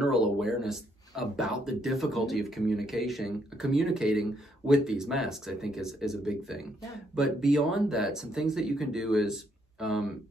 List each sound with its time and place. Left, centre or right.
0.0 s speech: centre